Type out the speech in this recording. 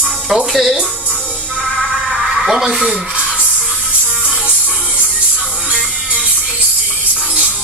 Okay. What am I saying?